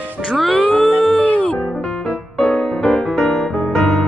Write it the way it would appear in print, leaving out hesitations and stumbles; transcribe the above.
Drew!